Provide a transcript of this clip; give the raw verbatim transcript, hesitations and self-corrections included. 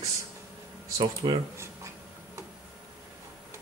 Software.